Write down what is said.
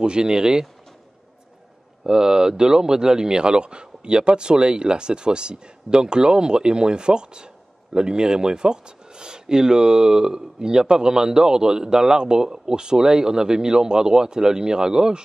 Pour générer de l'ombre et de la lumière. Alors, il n'y a pas de soleil là cette fois-ci. Donc l'ombre est moins forte, la lumière est moins forte, et il n'y a pas vraiment d'ordre. Dans l'arbre au soleil, on avait mis l'ombre à droite et la lumière à gauche.